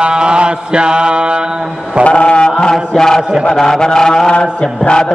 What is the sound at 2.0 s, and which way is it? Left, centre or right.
Chant, left.